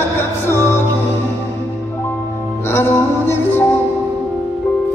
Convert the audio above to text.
속에 난 오늘도.